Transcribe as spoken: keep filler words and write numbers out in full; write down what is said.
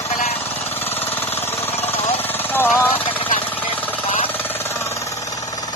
Oo.